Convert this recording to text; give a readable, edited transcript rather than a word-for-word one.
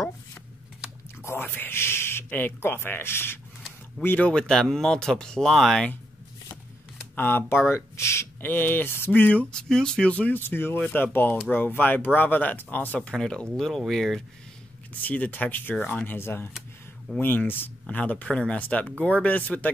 Corphish. A Corphish. Weedle with that multiply. Barboach. A Spheal, Spheal, Spheal, Spheal, Spheal with that ball row. Vibrava, that's also printed a little weird. You can see the texture on his wings, on how the printer messed up. Gorebyss with the